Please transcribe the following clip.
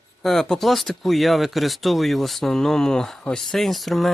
По пластику я використовую в основному ось цей інструмент.